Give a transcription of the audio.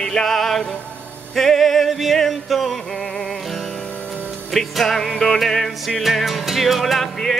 Milagro el viento, rizándole en silencio la piel.